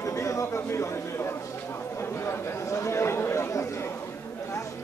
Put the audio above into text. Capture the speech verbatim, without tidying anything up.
Det blir akkurat mye.